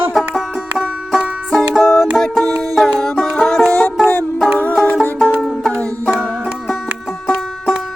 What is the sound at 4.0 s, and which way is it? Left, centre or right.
Music, centre.